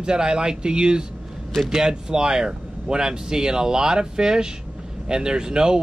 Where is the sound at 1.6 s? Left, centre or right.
Centre.